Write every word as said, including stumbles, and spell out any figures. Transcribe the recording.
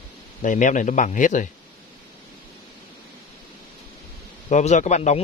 Đây, mép này nó bằng hết rồi. Rồi bây giờ các bạn đóng.